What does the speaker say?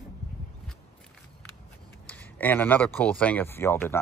And another cool thing, if y'all did not